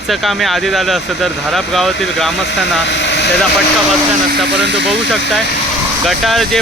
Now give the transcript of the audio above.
काम हे आधी झालं असतं तर झाराप गावातील ग्रामस्थांना त्याचा फटका बसला नसता. परंतु बघू शकताय, गटार जे.